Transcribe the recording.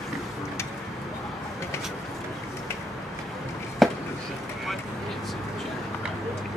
It's.